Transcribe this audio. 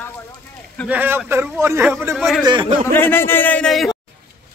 मैं अपने रूम और ये अपने पहले। नहीं नहीं नहीं नहीं नहीं।